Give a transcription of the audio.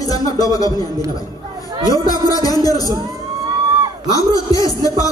जान्न, डबका पनि हान्दिनँ भाइ। एउटा कुरा ध्यान दिएर सुन, हाम्रो देश नेपाल।